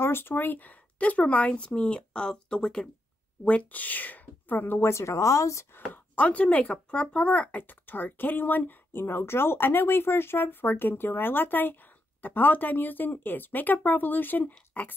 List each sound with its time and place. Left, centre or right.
0.0 s speech: left; by 2.9 s centre
3.4 s speech: left
4.9 s speech: left
6.1 s speech: left
9.0 s speech: left